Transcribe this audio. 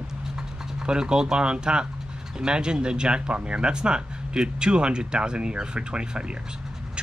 Put a gold bar on top. Imagine the jackpot, man. That's not, dude, 200,000 a year for 25 years.